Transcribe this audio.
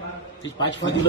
Fiz parte.